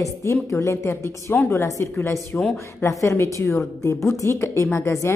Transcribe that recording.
Estime que l'interdiction de la circulation, la fermeture des boutiques et magasins.